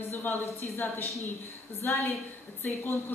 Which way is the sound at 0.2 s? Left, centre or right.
Left.